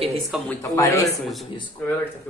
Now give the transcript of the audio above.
Risca muito, aparece muito risco. O Euler tá.